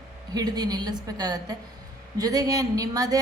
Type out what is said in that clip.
ಹಿಡಿದು ನಿಲ್ಲಿಸ್ಬೇಕಾಗತ್ತೆ. ಜೊತೆಗೆ ನಿಮ್ಮದೇ.